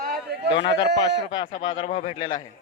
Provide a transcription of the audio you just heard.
2500 रुपये असा बाजारभाव भेटलेला आहे.